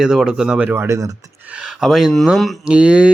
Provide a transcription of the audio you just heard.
ചെയ്ത് കൊടുക്കുന്ന പരിപാടി നിർത്തി. അപ്പോൾ ഇന്നും ഈ